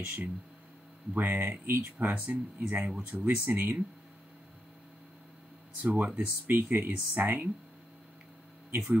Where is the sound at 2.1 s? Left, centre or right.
Right.